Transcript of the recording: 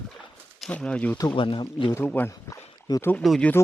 เราอยู่ทุกวันนะครับ อยู่ทุกวัน อยู่ทุกดู อยู่ทุก